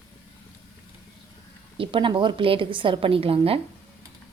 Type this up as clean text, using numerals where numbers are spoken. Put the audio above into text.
இப்போ நம்ம ஒரு பிளேட்டுக்கு சர்வ் பண்ணிக்கலாங்க.